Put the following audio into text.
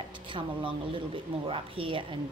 To come along a little bit more up here and